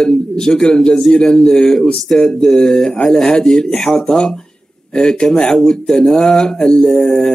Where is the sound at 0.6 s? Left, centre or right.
Centre.